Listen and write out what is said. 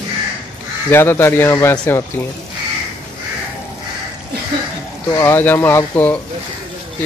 ज़्यादातर यहाँ भैंसें होती हैं। तो आज हम आपको।